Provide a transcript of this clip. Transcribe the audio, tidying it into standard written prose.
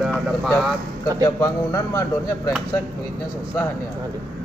Dapat. Kerja bangunan mandornya brengsek, duitnya susah nih.